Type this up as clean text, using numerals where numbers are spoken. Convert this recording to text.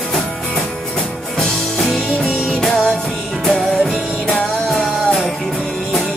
君の瞳の奥に。